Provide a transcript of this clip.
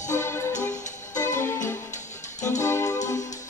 (no speech)